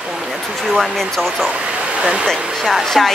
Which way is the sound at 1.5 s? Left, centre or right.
Right.